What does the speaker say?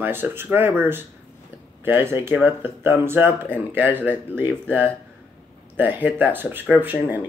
My subscribers, guys that give up the thumbs up and guys that leave that hit that subscription, and